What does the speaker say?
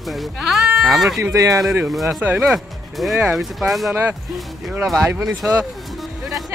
हाम्रो टिम चाहिँ यहाँनिर हुनुभएको छ होइन। ए हामी चाहिँ 5जना, एउटा भाइ पनि छ।